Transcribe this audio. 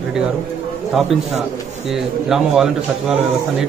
రెడ్డి గారు స్థాపించిన ఈ గ్రామ వాలంటీర్ సచివాలయ వ్యవస్థ నేటి.